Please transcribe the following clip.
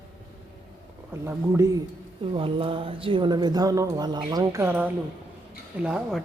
వాళ్ళ గుడి, వాళ్ళ జీవన విధానం, వాళ్ళ అలంకారాలు, ఇలా.